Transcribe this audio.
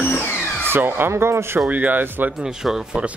So I'm gonna show you guys, let me show you first.